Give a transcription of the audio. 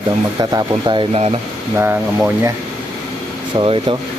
Magtatapon tayo ng ammonia. So ito.